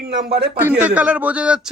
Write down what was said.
নাম্বারে পাঠিয়ে দেবেন। তিনটে কালার বোঝা যাচ্ছে।